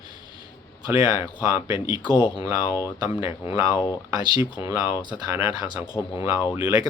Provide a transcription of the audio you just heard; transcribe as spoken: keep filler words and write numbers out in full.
เขาเรียกอะไรความเป็นอีโก้ของเราตำแหน่งของเราอาชีพของเราสถานะทางสังคมของเรา หรืออะไรก็